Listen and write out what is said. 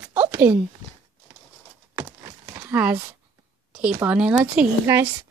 Open. Has tape on it. Let's see, you guys.